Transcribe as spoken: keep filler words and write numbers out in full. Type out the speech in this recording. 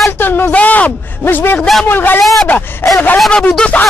النظام، مش بيخدموا الغلابة، الغلابة بيدوس على.